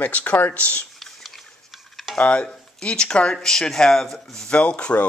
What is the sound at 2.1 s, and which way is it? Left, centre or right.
Speech, left.